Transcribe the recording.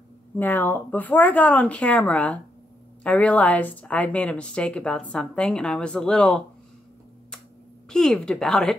Now, before I got on camera, I realized I'd made a mistake about something and I was a little peeved about it.